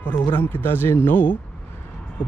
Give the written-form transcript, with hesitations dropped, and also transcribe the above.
پروګرام کې دا ځای نه و. خو.